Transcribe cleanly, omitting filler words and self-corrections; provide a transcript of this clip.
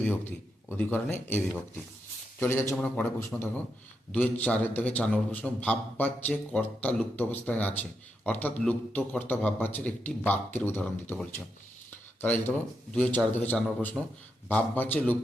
বিভক্তি, অধিকরণে এ বিভক্তি। চলে যাচ্ছে আমরা পরের প্রশ্ন। দেখো 2-4 থেকে 4 নম্বর প্রশ্ন, ভাববাচ্যে কর্তা লুপ্ত অবস্থায় আছে, অর্থাৎ লুপ্ত কর্তা ভাববাচ্যের একটি বাক্যের উদাহরণ দিতে বলছে। তাহলে যেতে 2-4 থেকে 4 নম্বর প্রশ্ন, ভাববাচ্যে লুপ্ত।